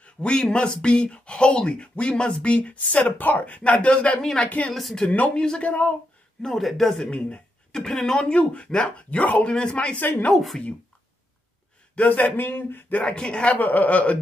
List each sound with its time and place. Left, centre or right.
0.0 s speech: left
5.3 s speech: centre
5.6 s speech: left
6.4 s speech: centre
7.1 s speech: left
7.7 s speech: centre; by 9.4 s left
9.4 s speech: left
10.3 s speech: centre
11.9 s speech: left
13.0 s speech: left
13.6 s speech: left